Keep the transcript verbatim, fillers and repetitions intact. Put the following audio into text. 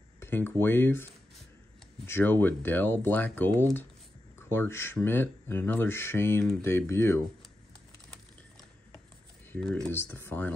Pink Wave, Jo Adell, Black Gold, Clarke Schmidt, and another Shane debut. Here is the final.